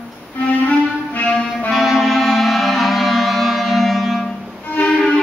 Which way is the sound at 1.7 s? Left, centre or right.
Centre.